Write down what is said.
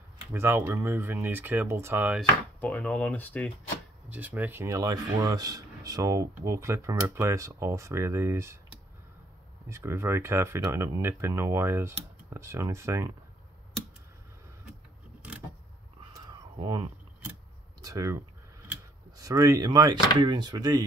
without removing these cable ties, but in all honesty, you're just making your life worse. So we'll clip and replace all three of these. You just got to be very careful you don't end up nipping the wires. That's the only thing. 1, 2, 3. In my experience with these,